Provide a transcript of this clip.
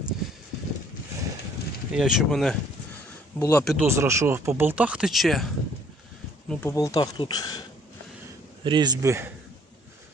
Я ще в мене була підозра, що по болтах тече. Ну, по болтах тут різьби.